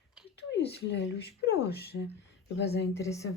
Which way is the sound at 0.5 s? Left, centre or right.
Left.